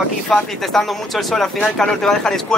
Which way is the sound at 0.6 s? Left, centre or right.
Centre.